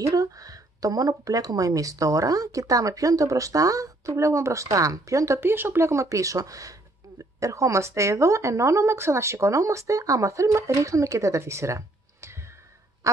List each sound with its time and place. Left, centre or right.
0.0 s speech: right
5.4 s speech: right
13.0 s goose: right